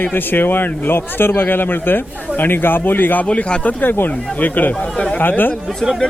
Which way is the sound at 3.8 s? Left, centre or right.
Left.